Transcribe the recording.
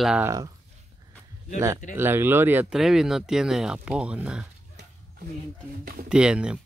La Gloria Trevi no tiene apodo, nada. Tiene.